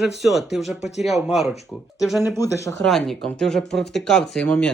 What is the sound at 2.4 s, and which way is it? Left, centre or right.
Speech, centre.